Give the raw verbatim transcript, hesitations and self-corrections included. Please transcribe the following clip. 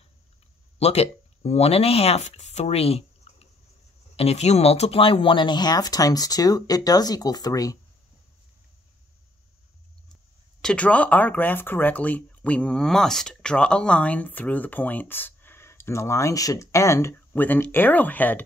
Look at one and a half, three. And if you multiply one and a half times two, it does equal three. To draw our graph correctly, we must draw a line through the points. And the line should end with an arrowhead.